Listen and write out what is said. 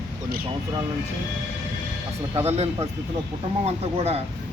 కొన్ని సంవత్సరాల నుంచి అసలు కదలలేని పరిస్థితిలో కుటుంబం అంతా కూడా.